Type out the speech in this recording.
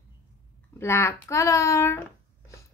Black color.